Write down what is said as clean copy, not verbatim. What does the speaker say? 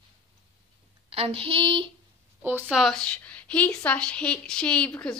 And he or slash he slash he she, because